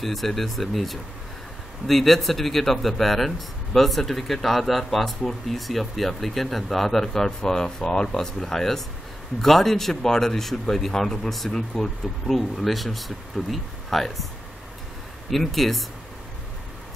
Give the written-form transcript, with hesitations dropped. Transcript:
Said is a major. The death certificate of the parents, birth certificate, Aadhaar, passport, TC of the applicant, and the Aadhaar card for all possible heirs. Guardianship order issued by the Honorable Civil Court to prove relationship to the heirs. In case